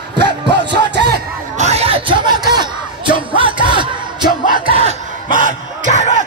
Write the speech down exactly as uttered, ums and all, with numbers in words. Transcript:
Pepo zote haya, chomoka, chomoka, chomoka, maagano.